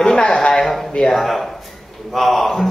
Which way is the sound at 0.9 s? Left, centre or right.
Centre.